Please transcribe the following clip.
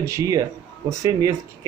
Dia, você mesmo que quer.